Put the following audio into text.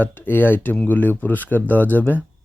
এই আইটেমগুলি পুরস্কার দেওয়া যাবে।